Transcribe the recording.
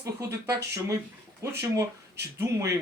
Виходить так, що ми хочемо чи думаємо.